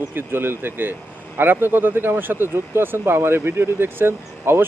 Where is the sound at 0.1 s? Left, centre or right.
Right.